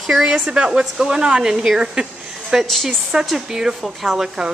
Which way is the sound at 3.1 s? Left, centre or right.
Centre.